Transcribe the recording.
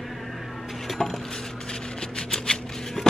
(no speech)